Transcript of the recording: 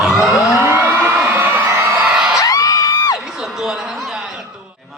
อันนี้ส่วนตัวนะครับคุณยาย